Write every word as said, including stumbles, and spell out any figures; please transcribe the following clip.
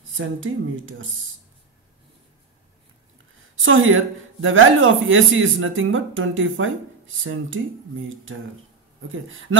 Centimeters. So here the value of A C is nothing but twenty-five centimeter. Okay. Now